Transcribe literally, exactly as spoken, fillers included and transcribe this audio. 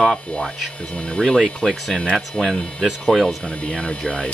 Off watch, because when the relay clicks in, that's when this coil is gonna be energized.